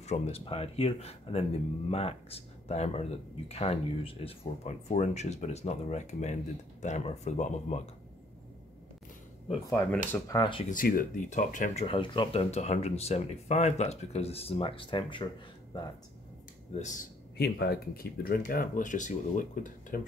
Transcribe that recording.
From this pad here, and then the max diameter that you can use is 4.4 inches, but it's not the recommended diameter for the bottom of a mug. About 5 minutes have passed. You can see that the top temperature has dropped down to 175. That's because this is the max temperature that this heating pad can keep the drink at. Let's just see what the liquid temperature.